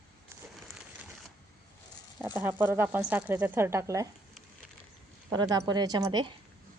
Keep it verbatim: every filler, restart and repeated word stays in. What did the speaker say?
आता हा परत आपण साखरेचा थर टाकला आहे. परत आपण याच्यामध्ये.